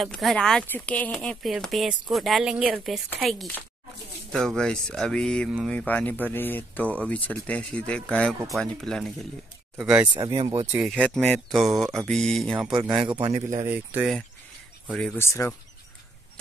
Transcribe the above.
अब घर आ चुके हैं, फिर भैंस को डालेंगे और भैंस खाएगी। तो गाइस अभी मम्मी पानी भर रही है, तो अभी चलते हैं सीधे गायों को पानी पिलाने के लिए। तो गाइस अभी हम पहुंच गए खेत में। तो अभी यहाँ पर गाय को पानी पिला रहे हैं, एक तो ये और एक उस तरफ।